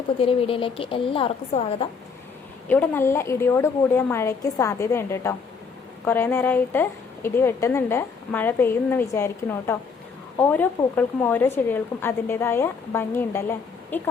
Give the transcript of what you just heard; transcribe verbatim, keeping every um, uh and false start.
പുതിയൊരു വീഡിയോയിലേക്ക് എല്ലാവർക്കും സ്വാഗതം. ഇവിടെ നല്ല ഇടിയോട് കൂടിയ മഴയ്ക്ക് സാധ്യതയുണ്ട് കേട്ടോ. കുറേ നേരമായിട്ട് ഇടി വെട്ടുന്നുണ്ട്, മഴ പെയ്യുമെന്ന് വിചാരിക്കുന്നു കേട്ടോ. ഓരോ പൂക്കൾക്കും ഓരോ ചെടികൾക്കും അതിന്റേതായ ഭംഗിയുണ്ടല്ലേ. ഈ.